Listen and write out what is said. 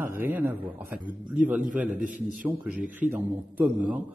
Rien à voir. Enfin, je vous livrer la définition que j'ai écrite dans mon tome 1.